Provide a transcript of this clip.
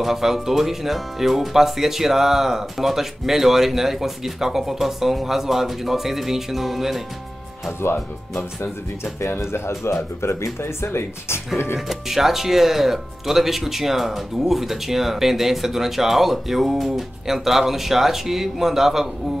Rafael Torres, né? Eu passei a tirar notas melhores, né? E consegui ficar com uma pontuação razoável de 920 no Enem. Razoável. 920 apenas é razoável. Pra mim tá excelente. O chat é... Toda vez que eu tinha dúvida, tinha pendência durante a aula, eu entrava no chat e mandava o